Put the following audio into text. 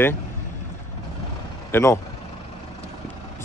Et non.